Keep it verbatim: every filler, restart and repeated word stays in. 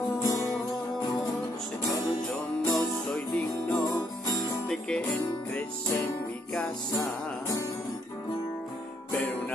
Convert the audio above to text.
Señor, yo no soy digno de que entres en mi casa, pero una